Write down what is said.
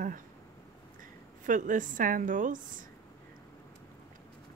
Footless sandals.